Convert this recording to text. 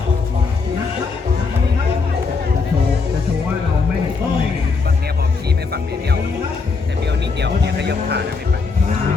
จะโชว์ว่าเราแม่นตำแหน่ง ฝั่งเนี้ยพอชี้ไปฝั่งนี้เดียว แต่เบี้ยวนิดเดียวเนี่ยขยับขาแล้วไม่ไป